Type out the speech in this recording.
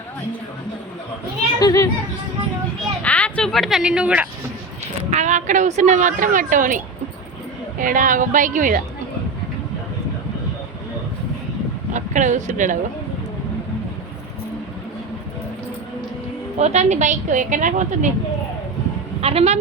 చూపెడతా నిన్ను కూడా. అగో అక్కడ కూర్చున్నది మాత్రం మా టోనీ. ఏడా? అగో బైక్ మీద అక్కడ కూర్చున్నాడు. అగో పోతుంది బైక్. ఎక్కడ దాకా పోతుంది అర్ణమా?